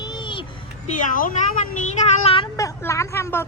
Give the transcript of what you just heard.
เดี๋ยวนะวันนี้นะคะ ร้านแฮมเบอร์